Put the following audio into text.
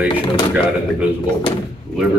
Nation under God indivisible, liberty.